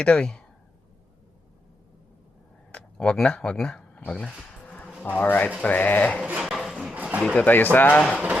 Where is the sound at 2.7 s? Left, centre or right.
Left.